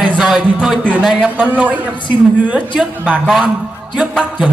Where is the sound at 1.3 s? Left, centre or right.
Centre.